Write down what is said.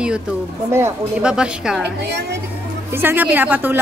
YouTube. Mamaya, kunin. Ibabash ka. Minsan nga pinapatulak.